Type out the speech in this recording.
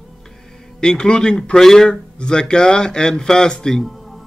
including prayer, zakah, and fasting.